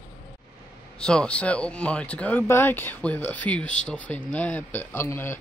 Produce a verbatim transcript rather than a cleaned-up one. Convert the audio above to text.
So I set up my to-go bag with a few stuff in there, but I'm gonna